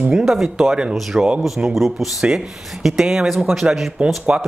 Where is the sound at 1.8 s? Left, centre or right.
Centre.